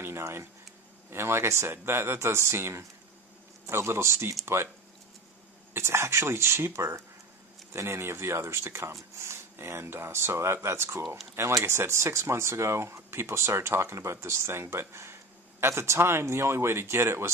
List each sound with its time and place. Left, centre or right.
0.0 s a sound: right
1.1 s speech: right
5.7 s speech: right